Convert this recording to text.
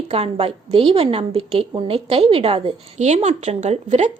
காண்பாய். தெய்வ நம்பிக்கை உன்னை கைவிடாது. ஏமாற்றங்கள் விரக்தி.